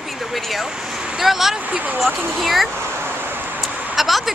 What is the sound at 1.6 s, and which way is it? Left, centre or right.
Speech, right.